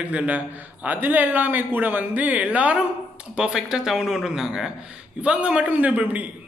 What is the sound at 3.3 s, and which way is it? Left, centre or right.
Speech, centre.